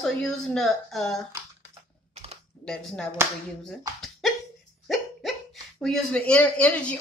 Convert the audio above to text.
Also using the, that is not what we're using. We're using the energy.